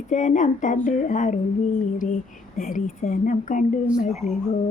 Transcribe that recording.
தரிசனம் தந்து அருள்வீரே, தரிசனம் கண்டு மகிழ்வோம்.